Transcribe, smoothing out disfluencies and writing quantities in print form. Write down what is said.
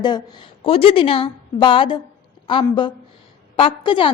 کجھ دناں بعد امب پک جاندے۔